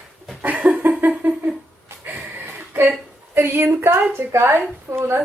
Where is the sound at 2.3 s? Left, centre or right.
Right.